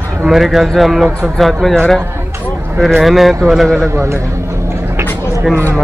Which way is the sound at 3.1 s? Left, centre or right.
Centre.